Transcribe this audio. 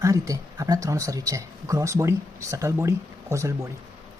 આ રીતે આપણા ત્રણ શરીર છે: gross body, subtle body, causal body.